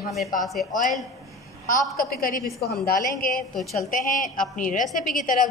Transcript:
हमारे पास है oil, half cup के करीब इसको हम डालेंगे। तो चलते हैं अपनी रेसिपी की तरफ।